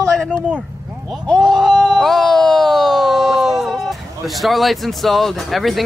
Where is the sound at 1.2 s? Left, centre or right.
Centre.